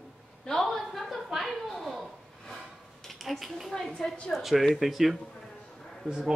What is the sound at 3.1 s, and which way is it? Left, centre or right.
Speech, centre.